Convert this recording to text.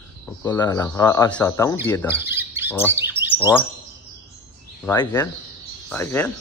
Vou colar lá. Ó, olha só, tá um dedo, ó. Ó, ó. Vai vendo, vai vendo.